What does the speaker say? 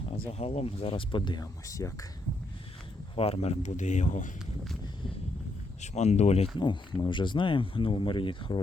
А загалом зараз подивимось, як фармер буде його шмандолять. Ну, ми вже знаємо в минулому.